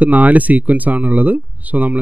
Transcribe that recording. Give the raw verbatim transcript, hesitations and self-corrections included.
നാല് സീക്വൻസ് ആണുള്ളത്. സോ നമ്മൾ.